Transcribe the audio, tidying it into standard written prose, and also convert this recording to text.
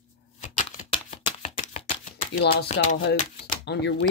You lost all hope on your